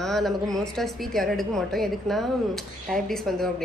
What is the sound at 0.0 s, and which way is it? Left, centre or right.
A woman's voice, centre.